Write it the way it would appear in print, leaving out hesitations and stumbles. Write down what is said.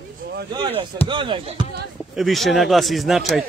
Više naglasi značaj.